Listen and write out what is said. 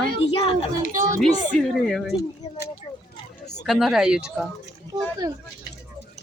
200 гривень. Канареєчка.